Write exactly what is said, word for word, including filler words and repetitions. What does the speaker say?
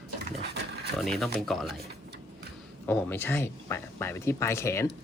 เนี่ยตัวนี้ต้องเป็นเกาะไหล่ โอ้โหไม่ใช่แปะแปะไปที่ปลายแขน